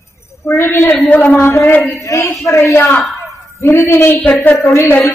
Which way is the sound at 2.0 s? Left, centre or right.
Left.